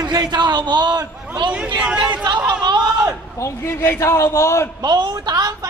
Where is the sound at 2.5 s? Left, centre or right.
Right.